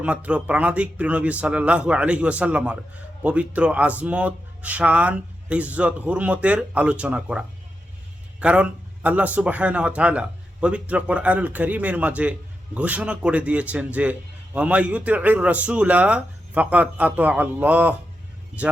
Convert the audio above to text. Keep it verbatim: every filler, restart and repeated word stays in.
মাত্র প্রাণাধিক প্রিয়নবী সাল্লাল্লাহু আলাইহি ওয়াসাল্লামার পবিত্র আজমত, শান, ইজ্জত, হুরমতের আলোচনা করা। কারণ আল্লাহ সুবহানাহু ওয়া তাআলা পবিত্র কোরআনুল করিমের মাঝে ঘোষণা করে দিয়েছেন যে ওমাইয়ুতির রাসূলা ফাকাদ আতা আল্লাহ।